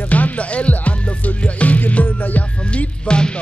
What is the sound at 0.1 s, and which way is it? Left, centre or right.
Music, left.